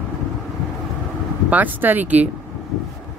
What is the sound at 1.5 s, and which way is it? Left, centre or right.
Speech, right.